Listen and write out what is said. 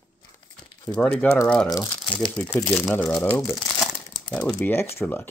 We've already got our auto. I guess we could get another auto, but that would be extra lucky.